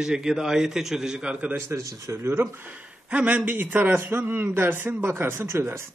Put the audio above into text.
Ya da AYT çözecek arkadaşlar için söylüyorum. Hemen bir iterasyon dersin, bakarsın, çözersin.